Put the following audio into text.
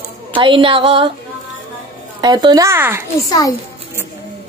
Ay nako. Eto na! Isay.